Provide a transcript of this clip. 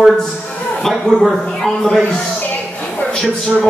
Mike Woodworth on the bass, Chip Servo.